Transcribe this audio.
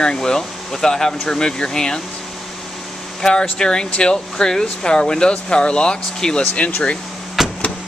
Wheel without having to remove your hands. Power steering, tilt, cruise, power windows, power locks, keyless entry.